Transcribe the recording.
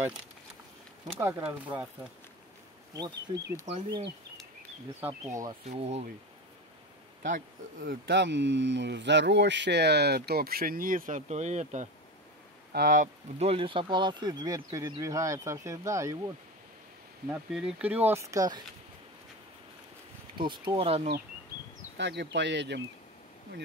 Ну как разбрасывать? Вот стыки полей, лесополосы, углы. Так, там заросшие, то пшеница, то это. А вдоль лесополосы зверь передвигается всегда. И вот на перекрестках в ту сторону. Так и поедем. Ну, не